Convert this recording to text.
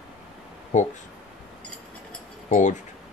Hooks, forged.